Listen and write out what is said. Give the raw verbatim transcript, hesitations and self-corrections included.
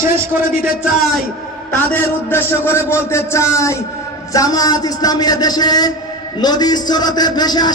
শেষ করে দিতে চাই, তাদের উদ্দেশ্য করে বলতে চাই, জামাত ইসলামী দেশে নদীর স্রোতে ভেসে।